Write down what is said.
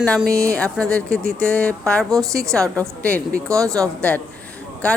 আমি আপনাদেরকে দিতে পারবো 6 out of 10 because of that.